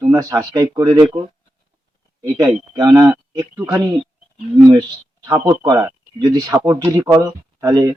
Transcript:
তোমরা সাবস্ক্রাইব করে রেখো, এটাই। কেননা একটুখানি সাপোর্ট করা, যদি সাপোর্ট করো তাহলে।